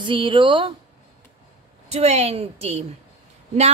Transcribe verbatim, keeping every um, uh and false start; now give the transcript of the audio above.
zero, twenty. Now.